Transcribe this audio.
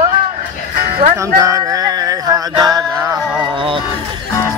Kamdare hadara.